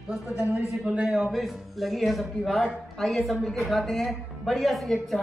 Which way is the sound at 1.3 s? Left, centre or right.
Centre.